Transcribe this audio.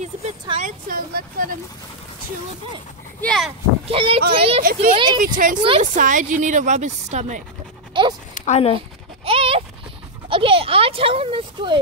He's a bit tired, so let's let him chill a bit. Yeah. Can I tell you a story? If he turns to the side, you need to rub his stomach. I know. Okay, I'll tell him a story.